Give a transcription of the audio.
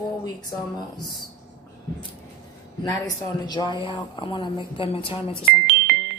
4 weeks almost. Now they're starting to dry out. I want to make them and turn them into some potpourri.